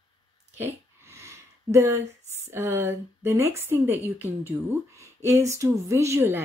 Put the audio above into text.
Okay. The next thing that you can do is to visualize.